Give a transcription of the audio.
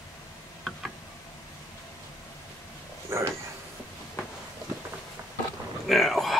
Right. Now,